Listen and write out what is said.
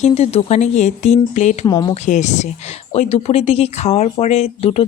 কিন্তু দোকানে গিয়ে 3 প্লেট মোমো খেয়ে এসছে। ওই দুপুরের দিকে খাওয়ার পরে দুটো।